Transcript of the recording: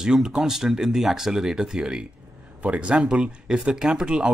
Assumed constant in the accelerator theory. For example, if the capital